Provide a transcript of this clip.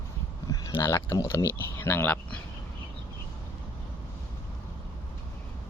น่ารักตะมุตะมินั่งหลับ